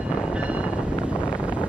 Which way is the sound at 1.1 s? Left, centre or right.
Right.